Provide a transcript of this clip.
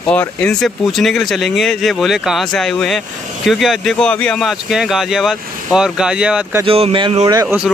और इनसे पूछने के लिए चलेंगे ये भोले कहाँ से आए हुए हैं, क्योंकि देखो अभी हम आ चुके हैं गाज़ियाबाद और गाज़ियाबाद का जो मेन रोड है उस।